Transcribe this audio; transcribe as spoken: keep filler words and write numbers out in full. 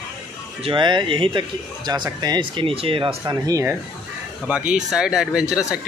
जो है यहीं तक जा सकते हैं, इसके नीचे रास्ता नहीं है। बाकी इस side adventurous activity.